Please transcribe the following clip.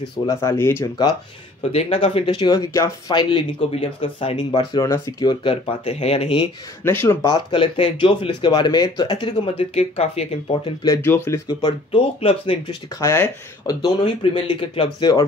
16 साल एज है उनका। तो देखना काफ़ी इंटरेस्टिंग होगा कि क्या फाइनली निको विलियम्स का signing Barcelona secure कर पाते हैं या नहीं। नेक्स्ट हम बात कर लेते हैं जो फिलिप्स के बारे में। तो एथलेटिको मैड्रिड के काफ़ी एक इंपॉर्टेंट प्लेयर जो फिलिप्स के ऊपर दो क्लब्स ने इंटरेस्ट दिखाया है और दोनों ही प्रीमियर लीग के क्लब्स है और।